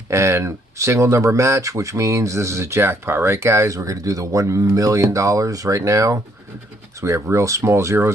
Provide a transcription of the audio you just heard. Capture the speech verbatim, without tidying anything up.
And single number match, which means this is a jackpot, right, guys? We're gonna do the one million dollars right now. So we have real small zeros.